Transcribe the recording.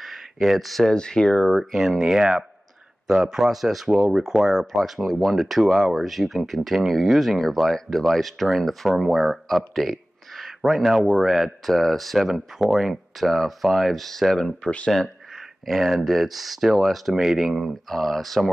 It says here in the app, the process will require approximately 1 to 2 hours. You can continue using your device during the firmware update. Right now we're at 7.57%, and it's still estimating somewhere